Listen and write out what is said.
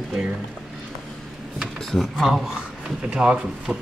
Bear. So. Oh, the dogs would flip.